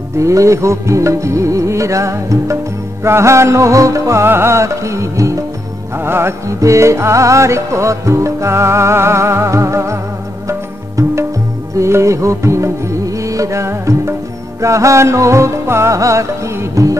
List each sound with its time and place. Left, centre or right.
0.2 s music: right
5.9 s music: right
11.7 s music: right